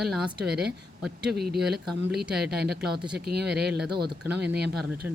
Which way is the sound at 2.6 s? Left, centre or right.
Right.